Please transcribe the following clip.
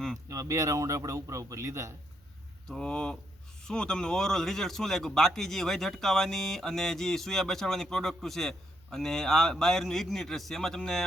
એમાં બે રાઉન્ડ આપણે ઉપર ઉપર લીધા છે. તો શું તમને ઓવરઓલ રિઝલ્ટ શું લાગ્યું? બાકી જે વૈધ અટકાવવાની અને જે સુયા બેસાડવાની પ્રોડક્ટો છે અને આ બાયરનું ઇગ્નિટસ છે, એમાં તમને?